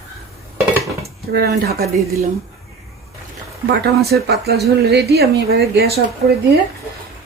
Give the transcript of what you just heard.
এবার আমি ঢাকা দিয়ে দিলাম। বাটা মাছের পাতলা ঝোল রেডি। আমি এবারে গ্যাস অফ করে দিয়ে।